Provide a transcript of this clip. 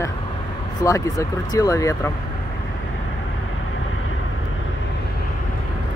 Флаги закрутило ветром.